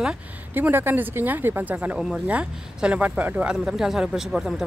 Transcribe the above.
Dimudahkan rezekinya, dipanjangkan umurnya. Selalu doa teman-teman dan selalu bersyukur teman-teman.